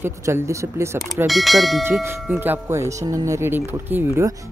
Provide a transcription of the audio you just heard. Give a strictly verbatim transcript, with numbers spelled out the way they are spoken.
तो जल्दी से प्लीज़ सब्सक्राइब भी कर दीजिए, क्योंकि आपको ऐसे नए नए रिडीम कोड की वीडियो।